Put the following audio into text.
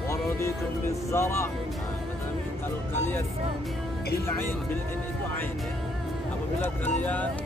Wa raditum biz-zara'. Kata Nabi, kalau kalian bil ain, bil ain itu ain ya. Apabila kalian